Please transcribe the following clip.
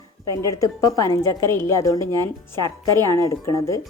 അപ്പോൾ എന്റെ അടുത്ത് ഇപ്പോൾ പനഞ്ചക്കര ഇല്ല, അതുകൊണ്ട് ഞാൻ ശർക്കരയാണ് എടുക്കുന്നത്.